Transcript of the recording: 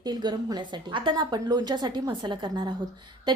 तेल गरम होण्यासाठी. आता ना आपण लोणच्यासाठी मसाला करणार आहोत.